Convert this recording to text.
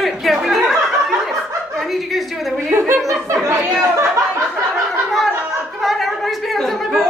Yeah, we need to do this. I need you guys doing that. We need a video like come on, come on, everybody's hands on my boob.